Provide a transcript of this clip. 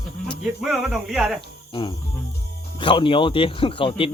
มันติดมือมันต้องเลียเด้ ข้าวเหนียวติ ข้าวติด